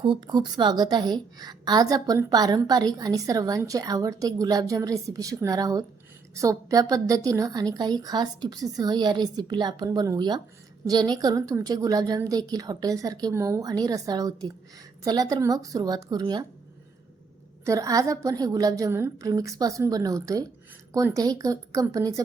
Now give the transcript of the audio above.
खूप खूप स्वागत आहे. आज आपण पारंपरिक आणि सर्वांचे आवडते गुलाबजाम रेसिपी शिकणार आहोत. सोप्या पद्धतीनं आणि काही खास टिप्ससह या रेसिपीला आपण बनवूया, जेणेकरून तुमचे गुलाबजाम देखील हॉटेलसारखे मऊ आणि रसाळ होतील. चला तर मग सुरुवात करूया. तर आज आपण हे गुलाबजामुन प्रीमिक्सपासून बनवतोय. कोणत्याही कंपनीचं.